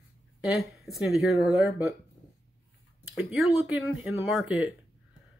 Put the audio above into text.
It's neither here nor there, but if you're looking in the market